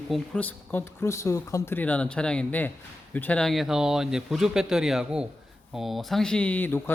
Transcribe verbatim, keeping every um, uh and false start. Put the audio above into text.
크로스, 크로스 컨트리라는 차량인데, 이 차량에서 이제 보조 배터리하고 어, 상시 녹화.